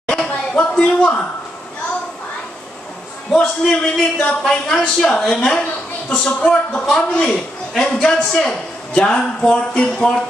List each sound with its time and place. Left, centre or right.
0.1 s a sound: centre
3.3 s a man's voice: centre
4.4 s a man's voice: centre